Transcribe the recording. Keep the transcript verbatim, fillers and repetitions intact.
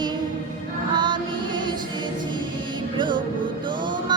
আমি এসেছি প্রভু। তোমার।